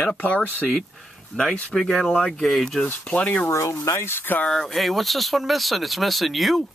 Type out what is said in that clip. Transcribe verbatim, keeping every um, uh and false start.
And a power seat. Nice big analog gauges, plenty of room, nice car. Hey, what's this one missing? It's missing you.